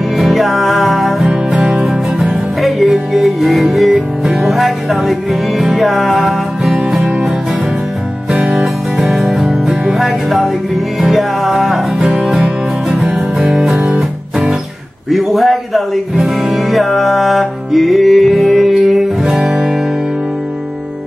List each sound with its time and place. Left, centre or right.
0.2 s music: centre
1.2 s music: centre
2.6 s music: centre
8.3 s music: centre
9.1 s music: centre
12.0 s music: centre
15.0 s music: centre